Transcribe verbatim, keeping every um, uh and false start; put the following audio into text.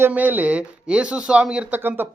ಮೇಲೆ ಯೇಸು ಸ್ವಾಮಿಗಿರ್ತಕ್ಕಂಥ.